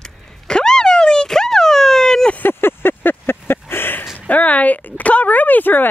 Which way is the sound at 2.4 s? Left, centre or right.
Left.